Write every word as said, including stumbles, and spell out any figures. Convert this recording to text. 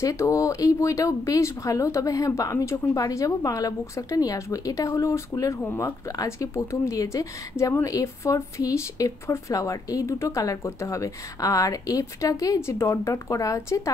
তো এই বইটাও বেশ ভালো। তবে হ্যাঁ, আমি যখন বাড়ি যাব বাংলা বুকস একটা নিয়ে আসবো। এটা হলো ওর স্কুলের হোমওয়ার্ক, আজকে প্রথম দিয়েছে। যেমন F for fish, F for flower, এই দুটো কালার করতে হবে। আর এফটাকে যে ডট ডট করা আছে।